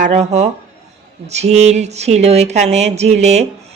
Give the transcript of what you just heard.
ঝিল ছিল এখানে, ঝিলে।